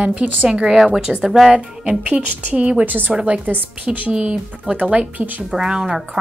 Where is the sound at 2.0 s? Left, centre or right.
Right.